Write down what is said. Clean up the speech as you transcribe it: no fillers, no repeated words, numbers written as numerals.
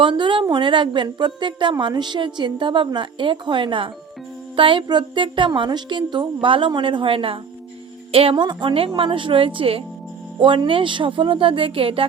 বন্ধুরা, মনে রাখবেন, প্রত্যেকটা মানুষের চিন্তাভাবনা এক হয় না, তাই প্রত্যেকটা মানুষ কিন্তু ভালো মনের হয় না। এমন অনেক মানুষ রয়েছে অন্যের সফলতা দেখে।